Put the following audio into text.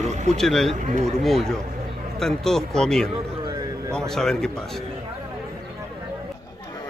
Escuchen el murmullo. Están todos comiendo. Vamos a ver qué pasa.